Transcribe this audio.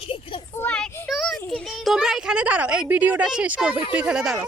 1 2 3। তোমরা এখানে দাঁড়াও, এই ভিডিওটা শেষ করবো, একটু এখানে দাঁড়াও।